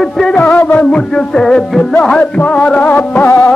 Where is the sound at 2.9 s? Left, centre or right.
Left.